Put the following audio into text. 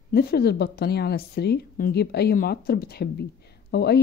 نفرد البطانية على السرير ونجيب اي معطر بتحبيه أو اي.